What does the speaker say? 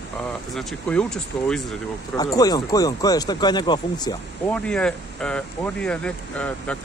Znači, koji je učestvovao u izradi ovog programa. A ko je on? Koja je njegova funkcija? On je da